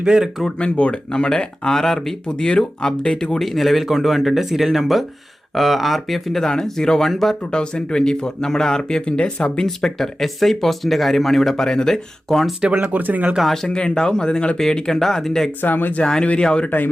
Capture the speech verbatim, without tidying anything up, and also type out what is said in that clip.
Railway recruitment board നമ്മുടെ R R B പുതിയൊരു update കൂടി നിലവിൽ കൊണ്ടുവന്നിട്ടുണ്ട്. Serial number R P എഫിന്റെതാണ് zero one bar two thousand twenty four. നമ്മുടെ ആർ പി എഫിന്റെ sub inspector S I പോസ്റ്റിന്റെ കാര്യമാണ് ഇവിടെ പറയുന്നത്. കോൺസ്റ്റബിളിനെ കുറിച്ച് നിങ്ങൾക്ക് ആശങ്ക ഉണ്ടാവും, അത് നിങ്ങൾ പേടിക്കേണ്ട. അതിന്റെ എക്സാം ജാനുവരി ആ ഒരു ടൈമിൽ.